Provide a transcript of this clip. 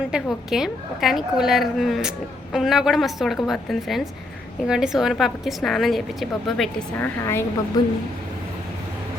ఉంటే ఓకే, కానీ కూలర్ ఉన్నా కూడా మస్తు ఉడకపోతుంది ఫ్రెండ్స్. ఇంకోటి సోన పాపకి స్నానం చేపించి బొబ్బ పెట్టేసా, హాయిగా బొబ్బుంది.